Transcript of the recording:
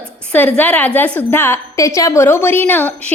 सर्जा राजासुद्धा त्याच्या बरोबरीनं.